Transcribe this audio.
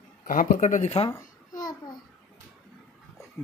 कहाँ पर कटा दिखा? यहाँ पर।